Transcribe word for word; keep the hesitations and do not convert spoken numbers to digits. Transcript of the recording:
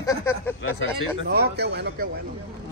La salsita. No, qué bueno, qué bueno.